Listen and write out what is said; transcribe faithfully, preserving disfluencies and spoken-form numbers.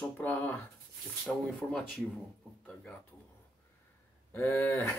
Só pra... É um informativo. Puta gato. É...